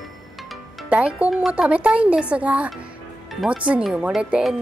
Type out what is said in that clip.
大根も食べたいんですが、もつに埋もれて。